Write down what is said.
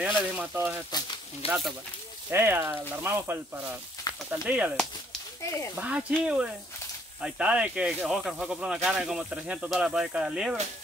Ya le dijimos a todos estos ingratos, pues. Alarmamos para tal día, le. Va, chivo, güey. Ahí está, de que Oscar fue a comprar una carne como $300 para cada libra.